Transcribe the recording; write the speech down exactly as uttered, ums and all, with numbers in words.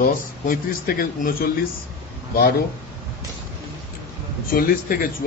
দশ, পঁয়ত্রিশ থেকে উনচল্লিশ বারো, চল্লিশ থেকে।